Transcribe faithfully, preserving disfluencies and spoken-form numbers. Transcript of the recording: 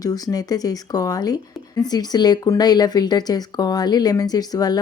జ్యూస్ని అయితే చేసుకోవాలి. సీడ్స్ లేకుండా ఇలా ఫిల్టర్ చేసుకోవాలి. లెమన్ సీడ్స్ వల్ల.